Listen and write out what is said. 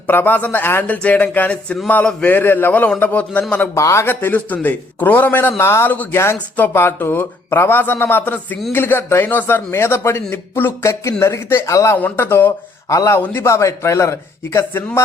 ప్రభాస్ అన్న హ్యాండిల్ చేయడం కానీ సినిమాలో వేరే లెవెల్ ఉండబోతుందని మనకు బాగా తెలుస్తుంది. క్రూరమైన 4 గ్యాంగ్స్ తో పాటు ప్రభాస్ అన్న మాత్రం సింగిల్ గా డైనోసార్ మీద పడి నిప్పులు కక్కి నరికితే అలా ఉంటదో అలా ఉంది బాబాయ్ ట్రైలర్. ఇక సినిమా.